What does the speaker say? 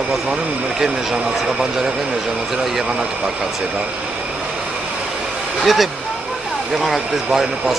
Բացմանում մրգերն էժանացել է, բանջարեղենն էժանացել է, եղանակը տաքացել է։ Եթե եղանակը տես բարենպաստ։